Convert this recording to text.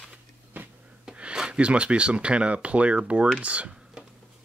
These must be some kind of player boards.